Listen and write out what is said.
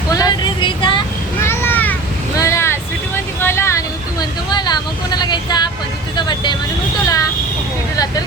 कोणाला ड्रेस घ्यायचा? मला. स्वीटू म्हणते मला आणि उतू म्हणतो मला. मग कोणाला घ्यायचा? आपण उतूचा बड्डे म्हणून उतूला, स्वीटूला तर.